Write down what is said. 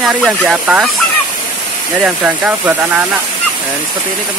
Nyari yang di atas, nyari yang dangkal buat anak-anak. Nah, ini seperti ini teman.